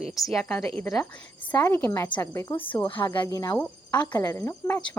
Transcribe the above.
ಯಾಕಂದರೆ ಇದರ ಸ್ಯಾರಿಗೆ ಮ್ಯಾಚ್ ಆಗಬೇಕು. ಸೊ ಹಾಗಾಗಿ ನಾವು ಆ ಕಲರನ್ನು ಮ್ಯಾಚ್.